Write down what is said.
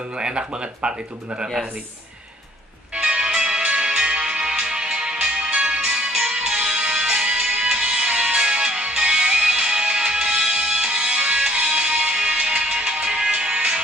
Enak banget part itu beneran asli.